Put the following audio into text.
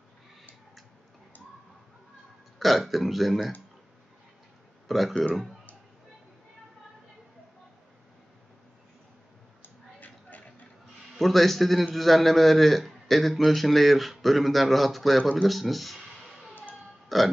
Karakterin üzerine bırakıyorum. Burada istediğiniz düzenlemeleri Edit Motion Layer bölümünden rahatlıkla yapabilirsiniz.